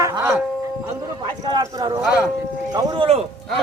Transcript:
అందరూ పాచికలు ఆడుతున్నారు. కౌరవులు.